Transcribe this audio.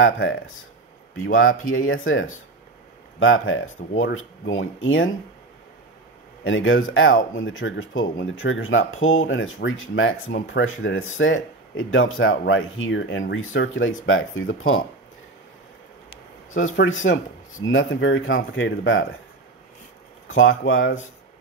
Bypass, BYPASS, bypass. The water's going in and it goes out when the trigger's pulled. When the trigger's not pulled and it's reached maximum pressure that is set, it dumps out right here and recirculates back through the pump. So it's pretty simple. There's nothing very complicated about it. Clockwise,